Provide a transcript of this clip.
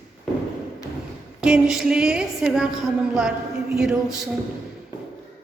Genişliyi sevən xanımlar yeri olsun.